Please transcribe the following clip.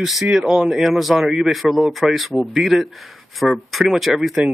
You see it on Amazon or eBay for a lower price, will beat it for pretty much everything.